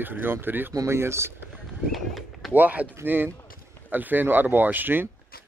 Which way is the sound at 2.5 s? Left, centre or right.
Right.